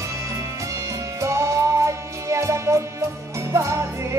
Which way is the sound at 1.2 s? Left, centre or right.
Right.